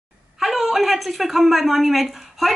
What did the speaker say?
Hallo und herzlich willkommen bei MamiMade. Heute